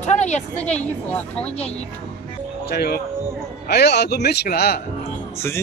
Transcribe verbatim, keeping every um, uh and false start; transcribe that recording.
穿的也是这件衣服，同一件衣服。加油！哎呀，耳朵没起来。实际。